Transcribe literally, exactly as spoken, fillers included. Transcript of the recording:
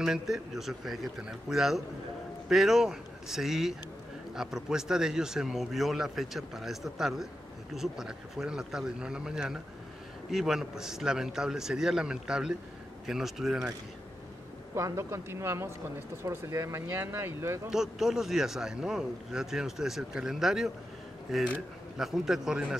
Yo sé que hay que tener cuidado, pero sí, a propuesta de ellos se movió la fecha para esta tarde, incluso para que fuera en la tarde y no en la mañana. Y bueno, pues es lamentable, sería lamentable que no estuvieran aquí. ¿Cuándo continuamos con estos foros? ¿El día de mañana y luego? To- todos los días hay, ¿no? Ya tienen ustedes el calendario. Eh, la Junta de Coordinación.